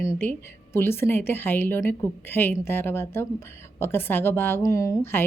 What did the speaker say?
పులుసునైతే హైలోనే cook అయిన తర్వాత ఒక సగభాగం హై.